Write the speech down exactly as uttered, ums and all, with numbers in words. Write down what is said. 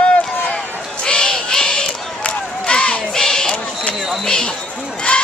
It's okay. I'll let you sit here. I'm gonna.